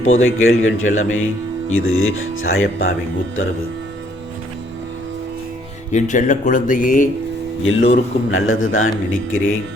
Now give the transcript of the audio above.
இப்போதே கேள் என் செல்லமே, இது சாய்பாபாவின் உத்தரவு. என் செல்ல குழந்தையே, எல்லோருக்கும் நல்லதுதான் நினைக்கிறேன்.